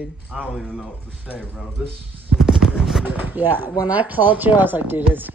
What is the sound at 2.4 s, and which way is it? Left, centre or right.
Clip-clop, centre.